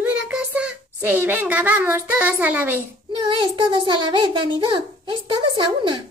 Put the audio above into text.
¿Volver a casa? Sí, venga, vamos, todos a la vez. No es todos a la vez, Danny Dog, es todos a una.